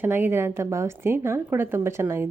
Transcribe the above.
ಚೆನ್ನಾಗಿದ್ದೀರಾ ಅಂತ ಭಾವಿಸ್ತೀನಿ. ನಾನು ಕೂಡ ತುಂಬ ಚೆನ್ನಾಗಿದ್ದೀನಿ.